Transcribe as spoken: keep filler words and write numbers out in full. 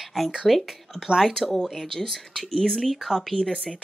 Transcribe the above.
and click Apply to All Edges to easily copy the settings.